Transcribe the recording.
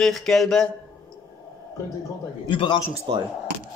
Gelbe. Überraschungsball.